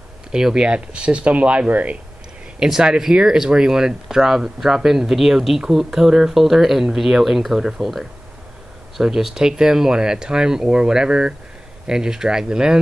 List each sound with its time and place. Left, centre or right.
0.3 s speech: centre; by 2.0 s right
2.6 s speech: centre